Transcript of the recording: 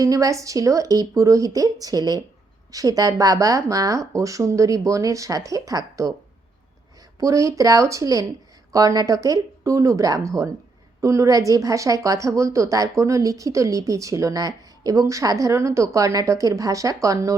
শ্রীনিবাস ছিল এই পুরোহিতের ছেলে। সে তার বাবা, মা ও সুন্দরী বোনের সাথে থাকত। পুরোহিত রাও ছিলেন কর্ণাটকের টুলু ব্রাহ্মণ। টুলুরা যে ভাষায় কথা বলতো তার কোনো লিখিত লিপি ছিল না এবং সাধারণত কর্ণাটকের ভাষা কন্নড়।